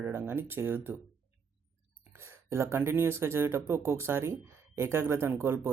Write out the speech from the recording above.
కానీ చేయొద్దు. ఇలా కంటిన్యూస్గా చదివేటప్పుడు ఒక్కొక్కసారి ఏకాగ్రతను కోల్పో.